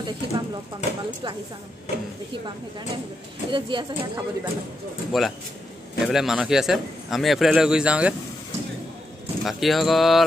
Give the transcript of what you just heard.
দেখি পাম, লগ পাম, তোমালোকতো আহিছা ন, দেখি পাম, সেইকাৰণে আহিলোঁ। এতিয়া যি আছে সেয়া খাব দিবা। ব'লা, এইফালে মানসী আছে, আমি এইফালে লৈ গুচি যাওঁগৈ। বাকীসকল।